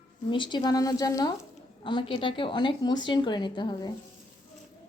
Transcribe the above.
মিষ্টি বানানোর জন্য আমাকে এটাকে অনেক মসৃণ করে নিতে হবে।